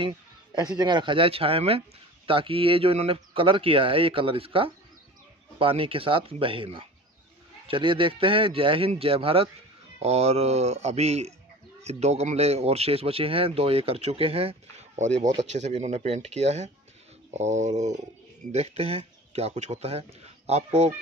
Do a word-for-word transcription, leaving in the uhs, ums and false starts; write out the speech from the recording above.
ऐसी जगह रखा जाए छाया में, ताकि ये जो इन्होंने कलर किया है ये कलर इसका पानी के साथ बहे ना। चलिए देखते हैं। जय हिंद, जय भारत। और अभी दो गमले और शेष बचे हैं, दो ये कर चुके हैं और ये बहुत अच्छे से भी इन्होंने पेंट किया है। और देखते हैं क्या कुछ होता है। आपको।